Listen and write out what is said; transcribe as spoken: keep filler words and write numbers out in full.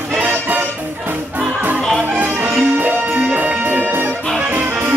I need you, you, you. I need you.